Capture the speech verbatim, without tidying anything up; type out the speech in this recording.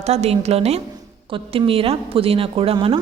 దీంట్లోనే కొత్తిమీర, పుదీనా కూడా మనం.